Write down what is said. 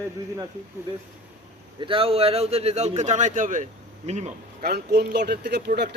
2 দিন আছি, 2 ডেজ। এটা ওয়্যারহাউসের রেজাল্টকে জানাইতে হবে। মিনিমাম। কারণ কোন লটের থেকে প্রোডাক্ট।